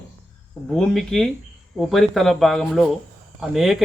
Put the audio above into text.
భూమికి ఉపరితల భాగంలో అనేక.